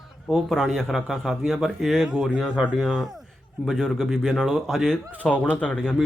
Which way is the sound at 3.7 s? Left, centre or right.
Centre.